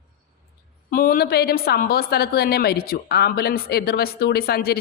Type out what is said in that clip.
3 പേരും സംഭവ സ്ഥലത്ത് തന്നെ മരിച്ചു. ആംബുലൻസ് എതിർവശത്തുകൂടി സഞ്ചരിച്ച.